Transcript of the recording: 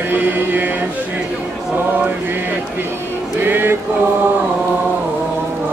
И еси во веки веков.